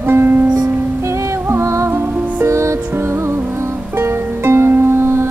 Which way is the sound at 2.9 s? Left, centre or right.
Right.